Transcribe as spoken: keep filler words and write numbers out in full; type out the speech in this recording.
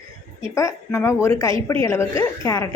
இப்போ நம்ம ஒரு கைப்பிடி அளவுக்கு கேரட்.